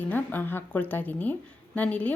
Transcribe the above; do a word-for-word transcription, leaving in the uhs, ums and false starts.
ಹಾಕ್ಕೊಳ್ತಾ ಇದ್ದೀನಿ. ನಾನಿಲ್ಲಿ.